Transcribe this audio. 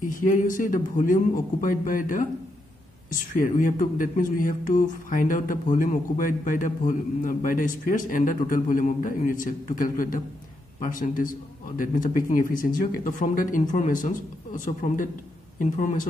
Here you see the volume occupied by the sphere. We have to, that means we have to find out the volume occupied by the volume by the spheres and the total volume of the unit cell to calculate the percentage, that means the packing efficiency. Okay, so from that information,